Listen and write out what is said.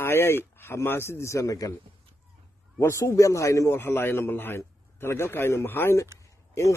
Ayay xamaasadiisana galle wal suubiya lahaynima wal halaayna ma lahayn talagalkaayna mahayna in.